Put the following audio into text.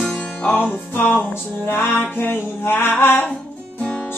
All the faults that I can't hide.